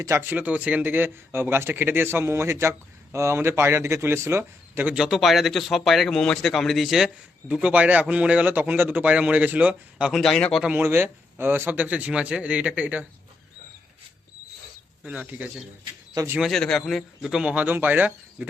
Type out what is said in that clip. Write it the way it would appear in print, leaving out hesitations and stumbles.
চাক ছিল, তো সেখান থেকে গাছটা কেটে দিয়ে সব মৌমাছির চাক আমাদের পায়রার দিকে চলে এসেছিলো। দেখো যত পায়রা দেখছো সব পায়রাকে মৌমাছিতে কামড়ে দিয়েছে। দুটো পায়রা এখন মরে গেল, তখনকার দুটো পায়রা মরে গেছিলো, এখন জানি না কটা মরবে। সব দেখছো ঝিমাচ্ছে। এটা একটা, এটা না ঠিক আছে, সব ঝিমাচ্ছে। দেখো এখনই দুটো মহাদম পায়রা দুটো।